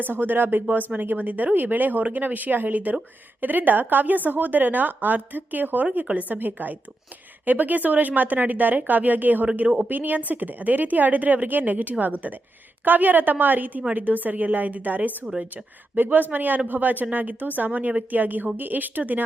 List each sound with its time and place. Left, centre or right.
0.0 s a woman's voice: right